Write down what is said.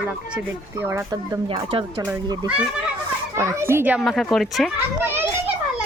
লাগছে দেখতে। ওরা তো একদম চলো চলো গিয়ে দেখি ওরা কি জাম মাখা করছে।